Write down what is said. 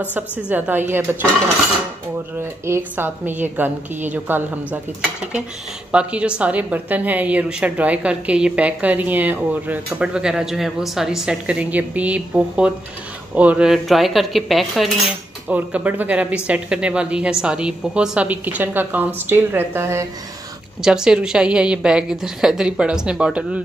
सबसे ज़्यादा आई है बच्चों के हाथों, और एक साथ में ये गन की, ये जो कल हमज़ा की थी, ठीक है। बाकी जो सारे बर्तन हैं ये रूशा ड्राई करके ये पैक कर रही हैं और कपड़ वगैरह जो है वो सारी सेट करेंगे अभी बहुत, और ड्राई करके पैक कर रही हैं और कबड़ वगैरह भी सेट करने वाली है सारी। बहुत सा भी किचन का काम स्टिल रहता है। जब से रूशा आई है ये बैग इधर का इधर ही पड़ा, उसने बॉटल।